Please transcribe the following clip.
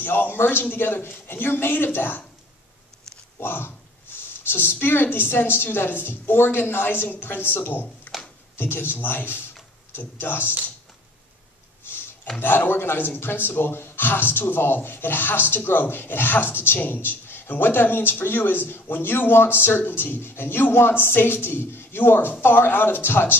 All merging together, and you're made of that. Wow. So spirit descends through that. It's the organizing principle that gives life to dust. And that organizing principle has to evolve. It has to grow. It has to change. And what that means for you is when you want certainty and you want safety, you are far out of touch.